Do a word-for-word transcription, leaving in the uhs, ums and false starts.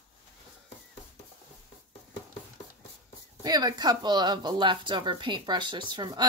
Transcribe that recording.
We have a couple of leftover paintbrushes from